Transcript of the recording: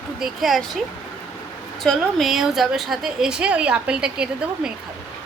একটু দেখে আসি। চলো, মেয়েও যাবে সাথে, এসে ওই আপেলটা কেটে দেবো, মেয়ে খাবে।